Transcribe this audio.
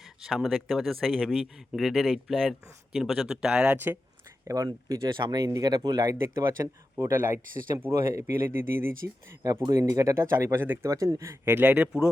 সামনে দেখতে পাচ্ছেন সেই হেভি গ্রেডের 8 প্লাইয়ের 375 টায়ার আছে এবং পিছনে সামনে ইন্ডিকেটার পুরো লাইট দেখতে পাচ্ছেন, পুরোটা লাইট সিস্টেম পুরো পিএলইডি দিয়ে দিয়েছি। পুরো ইন্ডিকেটারটা চারিপাশে দেখতে পাচ্ছেন হেডলাইটের পুরো।